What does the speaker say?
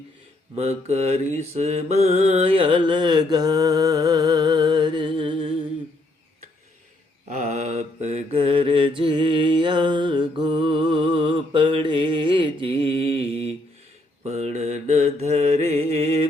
મકરીશ માયા લગાર. આપ ગરજે આગો પડે જી, પણ ન ધરે.